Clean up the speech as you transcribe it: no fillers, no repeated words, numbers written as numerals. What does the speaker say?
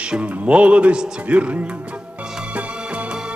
Молодость верни.